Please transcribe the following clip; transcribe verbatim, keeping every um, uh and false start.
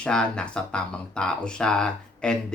Siya, nasa tamang tao siya, and.